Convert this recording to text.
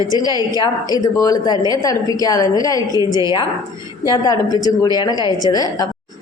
കഴിക്കാം, ഇതുപോലെ തന്നെ തണുപ്പിക്കാതെ അങ്ങ് കഴിക്കുകയും ചെയ്യാം. ഞാൻ തണുപ്പിച്ചും കൂടിയാണ് കഴിച്ചത്.